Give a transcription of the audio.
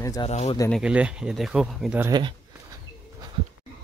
मैं जा रहा हूँ देने के लिए। ये देखो इधर है।